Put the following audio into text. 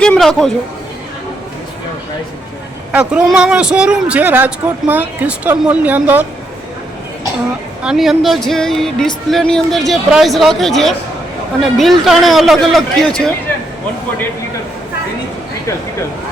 કેમ રાખો છો? આ ક્રોમામાં શોરૂમ છે રાજકોટમાં ક્રિસ્ટલ મોલની અંદર. આની અંદર છે એ ડિસ્પ્લેની અંદર જે પ્રાઇસ રાખે છે અને બિલ ટાણે અલગ અલગ કહે છે. 1.8 litre. Kittle.